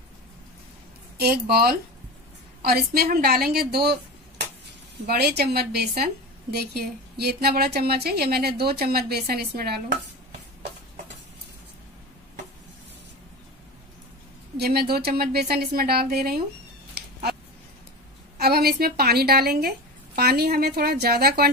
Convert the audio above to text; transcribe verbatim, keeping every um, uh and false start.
एक बॉल और इसमें हम डालेंगे दो बड़े चम्मच बेसन। देखिए ये इतना बड़ा चम्मच है, ये मैंने दो चम्मच बेसन इसमें डालो। ये मैं दो चम्मच बेसन इसमें डाल दे रही हूँ। अब हम इसमें पानी डालेंगे। पानी हमें थोड़ा ज्यादा क्वांटिटी।